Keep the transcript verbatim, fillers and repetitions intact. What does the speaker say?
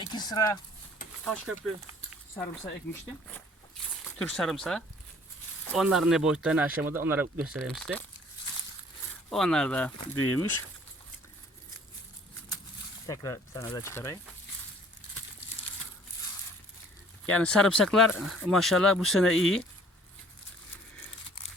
İki sıra Taşköprü sarımsağı ekmiştim. Türk sarımsağı. Onlar ne boyutta ne aşamada onlara göstereyim size. Onlar da büyümüş. Tekrar bir tane daha çıkarayım. Yani sarımsaklar maşallah bu sene iyi.